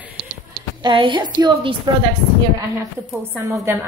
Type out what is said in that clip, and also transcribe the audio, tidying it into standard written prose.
I have few of these products here. I have to pull some of them.